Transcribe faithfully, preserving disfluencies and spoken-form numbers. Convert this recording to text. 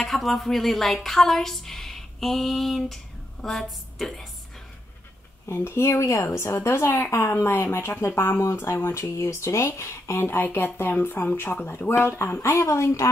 A couple of really light colors, and let's do this. And here we go. So those are um, my, my chocolate bar molds I want to use today, and I get them from Chocolate World. Um, I have a link down.